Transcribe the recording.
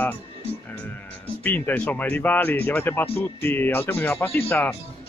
spinta insomma ai rivali, li avete battuti al termine di una partita.